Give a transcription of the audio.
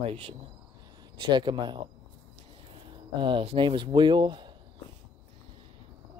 Check him out. His name is Will.